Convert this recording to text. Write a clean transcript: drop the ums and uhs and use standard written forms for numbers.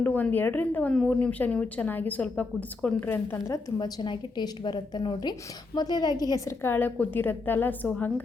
ಒಂದು 2ರಿಂದ ಒಂದು 3 ನಿಮಿಷ ನೀವು ಚೆನ್ನಾಗಿ ಸ್ವಲ್ಪ ಕುದಿಸ್ಕೊಂಡ್ರೆ ಅಂತಂದ್ರೆ ತುಂಬ ಚೆನ್ನಾಗಿ ಟೇಸ್ಟ್ ಬರುತ್ತೆ ನೋಡಿರಿ. ಮೊದಲೇದಾಗಿ ಹೆಸರು ಕಾಳು ಕುದ್ದಿರುತ್ತಲ್ಲ, ಸೊ ಹಂಗೆ.